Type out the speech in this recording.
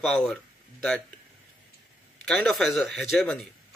Power that kind of has a hegemony.